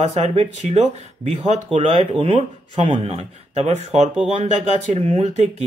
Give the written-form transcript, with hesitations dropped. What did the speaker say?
Coacervate ছিল বৃহৎ colloid অণুর সমন্বয়। তারপর সর্পগন্ধা গাছের মূল থেকে